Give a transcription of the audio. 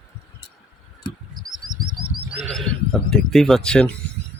আর দেখতেই পাচ্ছেন।